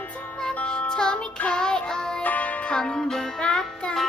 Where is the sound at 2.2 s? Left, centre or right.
Left.